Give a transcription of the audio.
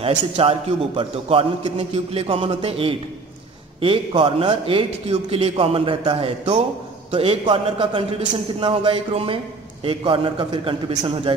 ऐसे 4 क्यूब ऊपर, तो कॉर्नर कितने क्यूब के लिए कॉमन होते हैं? 8। एक कॉर्नर 8 क्यूब के लिए कॉमन रहता है, तो एक कॉर्नर का कंट्रीब्यूशन कितना होगा एक रो में? एक कॉर्नर का फिर कंट्रीब्यूशन हो जाएगा।